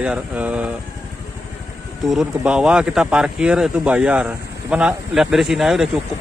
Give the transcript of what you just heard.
Bayar, turun ke bawah kita parkir itu bayar. Cuman lihat dari sini aja udah cukup.